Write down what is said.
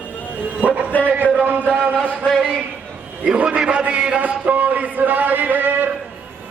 প্রত্যেক রমজান আসলেই ইহুদিবাদী রাষ্ট্র ইসরায়েলের।